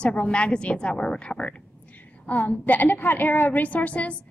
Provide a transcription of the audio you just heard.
Several magazines that were recovered. The Endicott era resources.